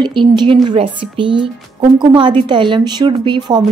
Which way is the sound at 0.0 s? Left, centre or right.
Centre.